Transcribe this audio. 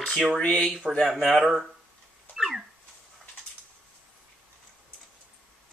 Kirie, for that matter.